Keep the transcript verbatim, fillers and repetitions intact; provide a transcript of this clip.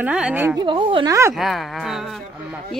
ना, इनकी बहू हो ना आप? हाँ हाँ। हाँ।